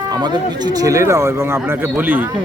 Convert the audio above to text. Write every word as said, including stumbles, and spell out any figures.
আমাদের কিছু ছেলেরাও, এবং আপনাকে বলি।